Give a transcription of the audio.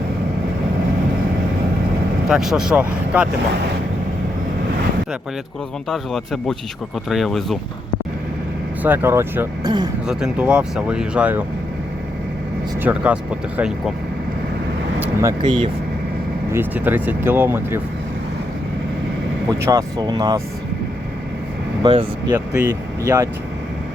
Так що, катимо. Все, палетку розвантажила, це бочечка, яку я везу. Все, коротше, затентувався, виїжджаю з Черкас потихеньку на Київ, 230 кілометрів. По часу у нас без 5 5.